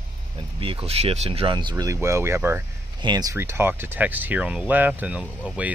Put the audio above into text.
And the vehicle shifts and runs really well. We have our hands-free talk to text here on the left and a way